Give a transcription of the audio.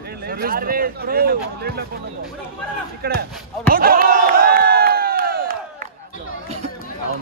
ಈ ಕಡೆ.